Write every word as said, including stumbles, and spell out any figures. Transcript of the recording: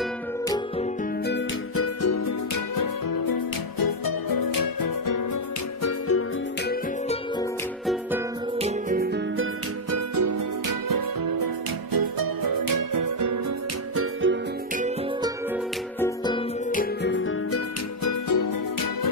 (no speech)